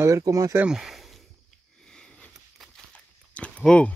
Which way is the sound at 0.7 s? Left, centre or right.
Centre.